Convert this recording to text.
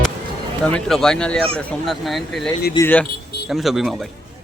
તો મિત્રો, ફાઇનલી આપણે સોમનાથમાં એન્ટ્રી લઈ લીધી છે. કેમ છો ભીમાભાઈ?